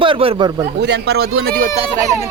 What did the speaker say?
बर बर बर बर. उद्या आणि परवा 2 दिवस तास राहिला.